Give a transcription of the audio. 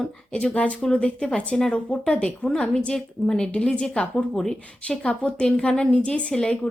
এই যে গাছগুলো দেখতে পাচ্ছেন, আর ওপরটা দেখুন, আমি যে মানে ডেলি যে কাপড় পরি সে কাপড় তিনখানা নিজেই সেলাই করে।